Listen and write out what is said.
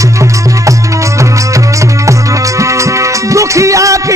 दुखिया की।